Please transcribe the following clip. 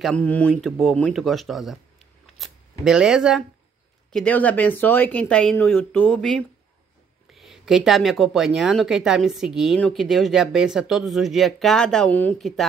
Fica muito boa, muito gostosa. Beleza? Que Deus abençoe quem tá aí no YouTube, quem tá me acompanhando, quem tá me seguindo. Que Deus dê a bênção todos os dias, cada um que tá.